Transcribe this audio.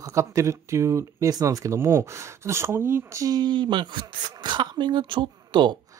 かかってるっていうレースなんですけども、ちょっと初日、まあ、2日目がちょっと、